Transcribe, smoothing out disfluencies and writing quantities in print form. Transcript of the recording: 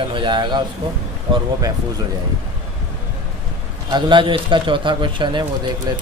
हो जाएगा उसको और वो महफूज हो जाएगी। अगला जो इसका चौथा क्वेश्चन है वो देख लेते।